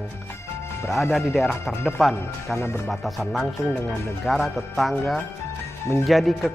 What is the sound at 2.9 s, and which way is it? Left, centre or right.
Speech, centre.